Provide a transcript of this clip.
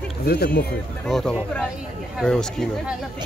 حضرتك مخرج؟ آه طبعا، أيوه سكينة.